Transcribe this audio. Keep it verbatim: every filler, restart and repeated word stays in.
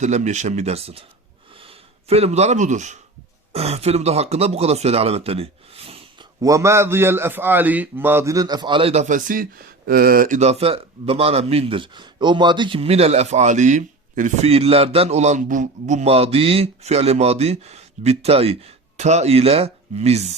Lem yeşemmi dersin. Fiil mudari budur. Fiil mudari hakkında bu kadar söyle alametlerini. Ve mâziyel ef'ali, madinin ef'ale idafesi e, idafe bemana mindir. O madi ki minel ef'ali, yani fiillerden olan bu, bu madi, fiili madi bittai, ta ile miz.